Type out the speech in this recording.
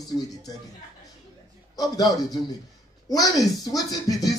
Thing wey dey tell me. No be that one dey do me. When is wetin be this?